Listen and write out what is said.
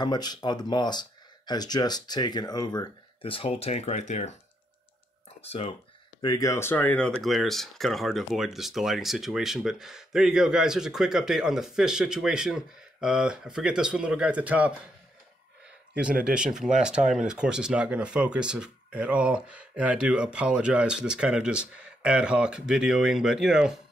How much of the moss has just taken over this whole tank right there. So there you go. Sorry, you know, the glare is kind of hard to avoid, this the lighting situation, but there you go, guys. Here's a quick update on the fish situation. I forget this one little guy at the top. Here's an addition from last time, and of course it's not going to focus at all. And I do apologize for this kind of just ad hoc videoing, but you know,